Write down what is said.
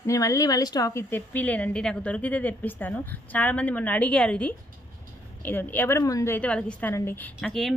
నేను మళ్ళీ మళ్ళీ స్టాక్ ఇది తెప్పిలేనండి, నాకు దొరికితే తెప్పిస్తాను. చాలామంది మొన్న అడిగారు ఇది. ఇదండి, ఎవరు ముందు అయితే వాళ్ళకి ఇస్తానండి. నాకేం.